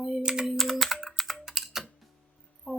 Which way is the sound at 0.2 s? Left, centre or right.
Centre.